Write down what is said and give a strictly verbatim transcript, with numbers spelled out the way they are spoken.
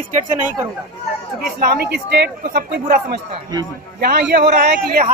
State से नहीं करूंगा, क्योंकि इस्लामिक स्टेट को सब कोई बुरा समझता है। यहाँ ये हो रहा है कि ये।